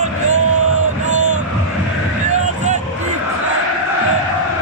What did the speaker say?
Union, wir sind die Kranken.